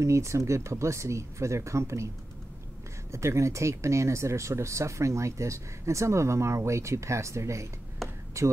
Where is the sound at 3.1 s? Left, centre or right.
Right.